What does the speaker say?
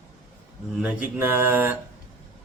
નજીકના.